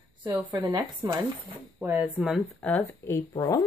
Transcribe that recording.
So for the next month was month of April.